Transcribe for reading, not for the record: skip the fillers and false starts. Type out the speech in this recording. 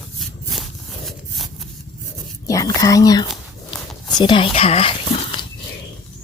ย่านขายาว เสียดายขาพี่น้อง